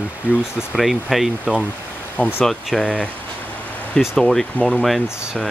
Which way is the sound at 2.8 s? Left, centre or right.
Left.